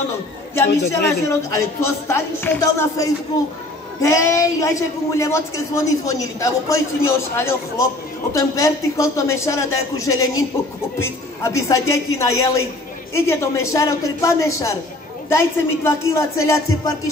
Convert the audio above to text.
Ja myslela, že ale to starý še dal na Facebook. Hej, aj že by mu levocké zvony zvonili. Tá vo pojiči neošalel chlop, o ten Berty chod do mešara dajakú želeninu kúpiť, aby sa deti najeli. Ide do mešara, ktorý pán mešar, dajte mi 2 kila celiacie parky.